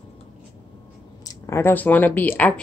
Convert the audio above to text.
I just want to be accurate.